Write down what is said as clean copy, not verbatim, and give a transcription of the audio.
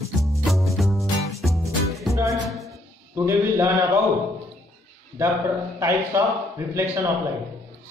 Students, today we learn about the types of reflection of light.